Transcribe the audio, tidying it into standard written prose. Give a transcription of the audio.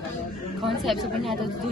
Konsep sebenar atau.